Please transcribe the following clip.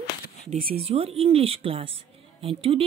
This is your English class and today.